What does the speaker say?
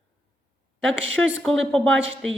Так щось, коли побачите.